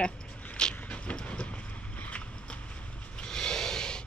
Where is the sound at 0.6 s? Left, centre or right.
Centre.